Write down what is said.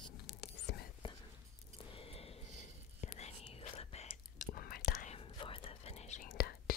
You smooth them. And then you flip it one more time for the finishing touch.